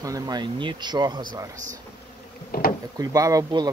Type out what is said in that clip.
Немає нічого зараз. Як кульбаба була.